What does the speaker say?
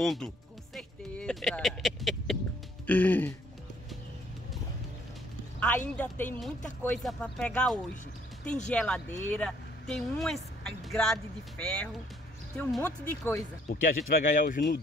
Mundo. Com certeza. Ainda tem muita coisa para pegar hoje. Tem geladeira, tem uma grade de ferro, tem um monte de coisa. O que a gente vai ganhar hoje no